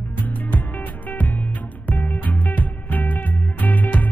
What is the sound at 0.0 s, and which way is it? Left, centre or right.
Music, left.